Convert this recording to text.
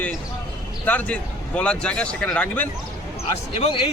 তার যে বলার জায়গা সেখানে রাখবেন। এবং এই।